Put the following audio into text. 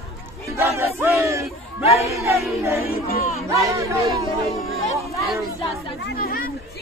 Merry, merry, merry, merry, merry, merry, merry.